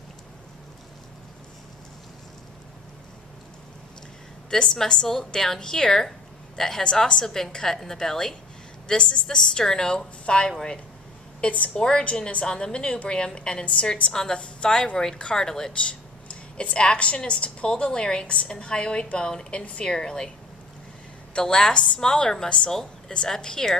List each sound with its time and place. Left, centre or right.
4.5 s a woman's voice: left
14.1 s a woman's voice: centre
16.3 s a woman's voice: left
21.4 s a woman's voice: centre